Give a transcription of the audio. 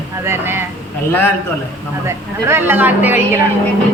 അതന്നെ. എല്ലാ കാലത്തും അല്ലേ? അതെ, നമ്മള് എല്ലാ കാലത്തേ കഴിക്കലുള്ളൂ.